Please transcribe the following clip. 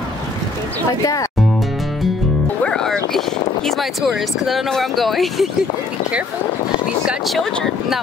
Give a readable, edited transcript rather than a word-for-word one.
Like that. Where are we? He's my tourist because I don't know where I'm going. Be careful. We've got children. Not